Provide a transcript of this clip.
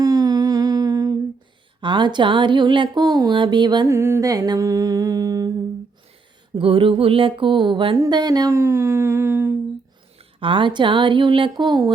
ఆచార్యులకు అభివందనం. గురువులకు వందనం, ఆచార్యులకు.